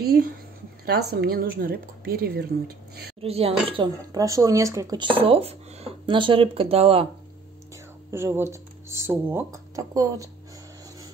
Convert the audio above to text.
Три раза мне нужно рыбку перевернуть. Друзья, ну что, прошло несколько часов. Наша рыбка дала уже вот сок такой вот.